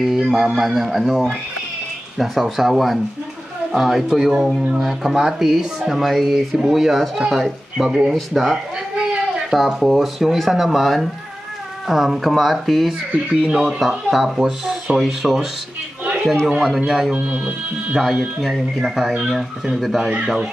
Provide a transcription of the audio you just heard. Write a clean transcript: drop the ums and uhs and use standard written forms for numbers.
Mama ng ano, ng sausawan. Ito yung kamatis na may sibuyas tsaka bagoong isda. Tapos yung isa naman, kamatis, pipino, tapos soy sauce. Yan yung ano niya, yung diet niya, yung kinakain niya kasi nagda-diet daw.